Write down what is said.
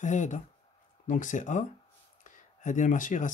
في هذا. Donc c'est A، هادي ماشي.